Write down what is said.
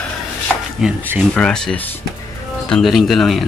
Yan, same process. Tanggalin ko lang yan.